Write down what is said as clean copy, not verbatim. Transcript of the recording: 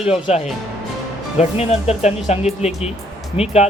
व्यवसाय आहे. घटनेनंतर त्यांनी सांगितले की, मी काल.